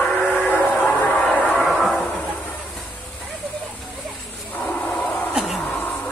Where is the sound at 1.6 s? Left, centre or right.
Centre.